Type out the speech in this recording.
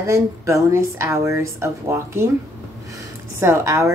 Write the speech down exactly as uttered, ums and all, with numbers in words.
Seven bonus hours of walking. So hour.